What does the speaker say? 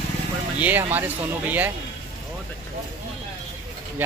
ये हमारे सोनू भैया है। बहुत अच्छा।